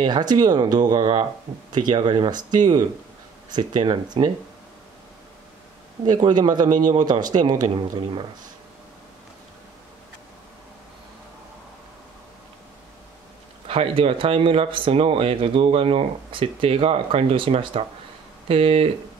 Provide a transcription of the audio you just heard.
8秒の動画が出来上がりますっていう設定なんですね。で、これでまたメニューボタンを押して元に戻ります。はい、ではタイムラプスの、動画の設定が完了しました。で、